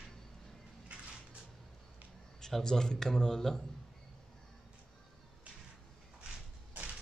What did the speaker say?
مش عارف ظهر في الكاميرا ولا لا.